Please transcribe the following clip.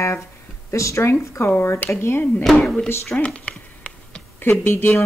The Strength card, again, there with the Strength. Could be dealing